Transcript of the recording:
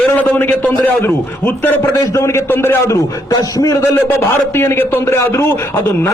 ಕೇರಳದವನಿಗೆ ತೊಂದರೆ ಆದ್ರು, ಉತ್ತರ ಪ್ರದೇಶದವನಿಗೆ ತೊಂದರೆ ಆದ್ರು, ಕಾಶ್ಮೀರದಲ್ಲಿ ಒಬ್ಬ ಭಾರತೀಯನಿಗೆ ತೊಂದರೆ ಆದ್ರೂ ಅದು.